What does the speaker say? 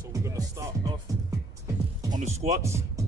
So we're gonna start off on the squats.